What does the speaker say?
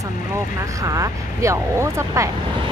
ษณุโลกนะคะ เดี๋ยวจะแปะ